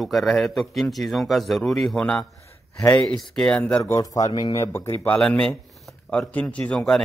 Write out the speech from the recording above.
कर रहे हैं तो किन चीज़ों का ज़रूरी होना है इसके अंदर गोट फार्मिंग में, बकरी पालन में, और किन चीज़ों का।